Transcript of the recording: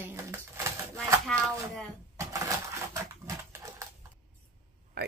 My powder. Alright.